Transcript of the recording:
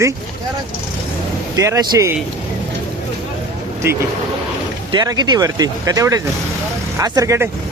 1300. ठीक आहे. 13 किती वरती का तेवढेच? आज सर केडे.